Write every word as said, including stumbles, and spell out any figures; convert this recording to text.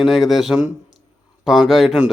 ഏകദേശം പാകമായിട്ടുണ്ട്.